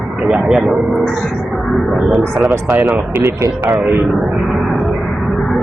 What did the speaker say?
Kaya ayan, oh. Ayan, sa labas tayo ng Philippine Arena.